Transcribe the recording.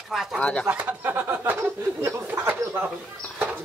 ខ្លាចចាស់ខ្ញុំសាកឡើយ។